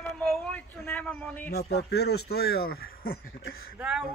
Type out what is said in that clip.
Nemamo ulicu, nemamo ništa. Na papiru stoji, ali... Da,